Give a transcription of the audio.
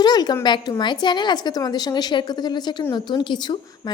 Welcome back to my channel. আজকে তোমাদের সঙ্গে শেয়ার করতে চলেছি একটা নতুন কিছু, মানে।